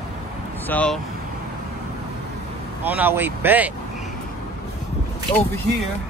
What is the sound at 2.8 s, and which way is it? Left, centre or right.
Speech, centre.